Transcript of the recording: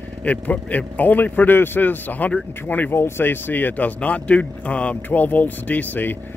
It only produces 120 volts AC. It does not do 12 volts DC.